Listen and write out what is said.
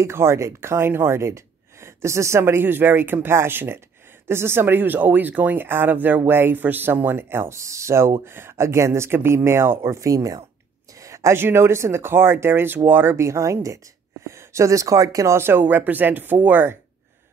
Big-hearted, kind-hearted. This is somebody who's very compassionate. This is somebody who's always going out of their way for someone else. So again, this could be male or female. As you notice in the card, there is water behind it. So this card can also represent four.